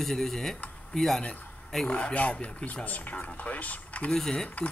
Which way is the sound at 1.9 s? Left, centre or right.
Left.